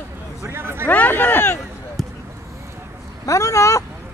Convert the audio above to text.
Mana.